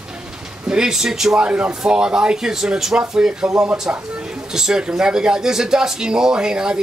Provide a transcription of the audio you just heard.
It is situated on 5 acres and it's roughly a kilometre to circumnavigate. There's a dusky moorhen over